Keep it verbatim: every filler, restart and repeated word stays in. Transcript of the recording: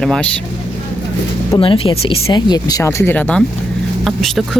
Var. Bunların fiyatı ise yetmiş altı liradan altmış dokuz.